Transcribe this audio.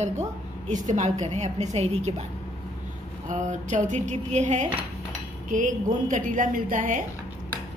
को इस्तेमाल करें अपने सहरी के बाद। और चौथी टिप ये है कि गोंद कटीला मिलता है।